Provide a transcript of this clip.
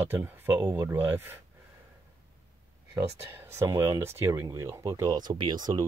Button for overdrive just somewhere on the steering wheel would also be a solution.